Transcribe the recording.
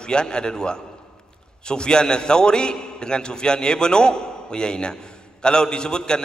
Sufyan ada dua. Sufyan Ats-Tsauri dengan Sufyan ibnu Uyainah. Kalau disebutkan